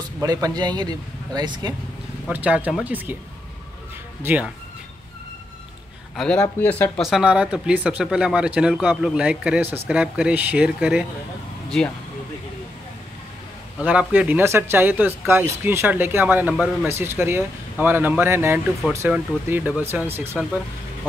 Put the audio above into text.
बड़े पंजे आएंगे राइस के और 4 चम्मच इसके। जी हाँ, अगर आपको ये सेट पसंद आ रहा है तो प्लीज़ सबसे पहले हमारे चैनल को आप लोग लाइक करें, सब्सक्राइब करें, शेयर करें। जी हाँ, अगर आपको ये डिनर सेट चाहिए तो इसका स्क्रीनशॉट लेके हमारे नंबर पर मैसेज करिए। हमारा नंबर है 9247237761 पर।